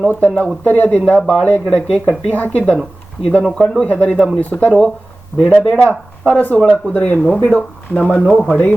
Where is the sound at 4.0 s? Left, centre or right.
Centre.